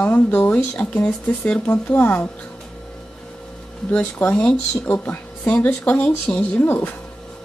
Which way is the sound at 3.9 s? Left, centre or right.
Centre.